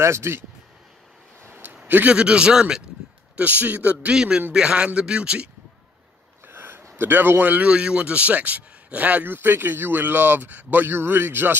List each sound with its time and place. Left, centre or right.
0.0 s speech: right
1.4 s a sound: right
1.9 s a man's voice: right
2.1 s speech: right
3.3 s speech: right
4.1 s a man's voice: centre
6.4 s a sound: right
7.0 s speech: right
7.6 s speech: right
9.3 s speech: right